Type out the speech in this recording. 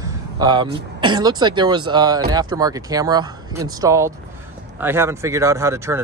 It looks like there was an aftermarket camera installed. I haven't figured out how to turn it.